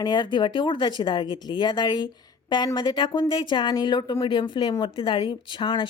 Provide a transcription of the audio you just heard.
आणि अर्धी वाटी उडदाची डाळ घेतली. या डाळी पॅनमध्ये टाकून द्यायच्या आणि low to medium फ्लेमवरती डाळी छान.